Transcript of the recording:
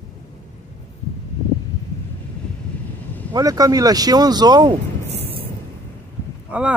Olha, Camila, achei um anzol. Olha lá.